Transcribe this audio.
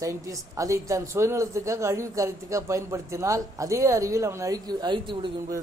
Scientist அதை தன் சுயநலத்துக்காக அழிவு காரியத்துக்காக பயன்படுத்தினால் அதே அறிவியல் அவன் அழித்து விடும் என்பது.